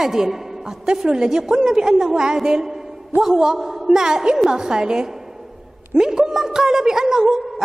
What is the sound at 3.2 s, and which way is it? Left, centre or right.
Speech, centre.